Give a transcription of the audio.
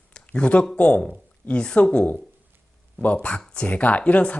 유덕공, 이서구, 뭐 박제가 이런